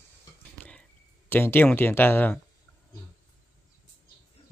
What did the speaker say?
Tiền tiêu tiền ta rồi.